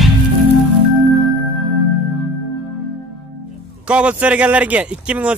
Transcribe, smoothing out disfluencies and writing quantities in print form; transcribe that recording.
Cobalt so'raganlarga 2018.